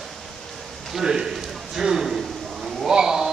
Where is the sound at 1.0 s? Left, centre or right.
Centre.